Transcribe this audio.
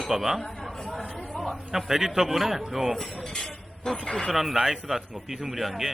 봐봐. 그냥 베지터블에 요 쿠스쿠스라는 라이스 같은 거 비스무리한 게.